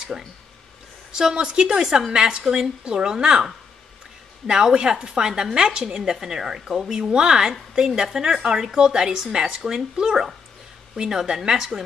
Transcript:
So mosquito is a masculine plural noun. Now we have to find the matching indefinite article. We want the indefinite article that is masculine plural. We know that masculine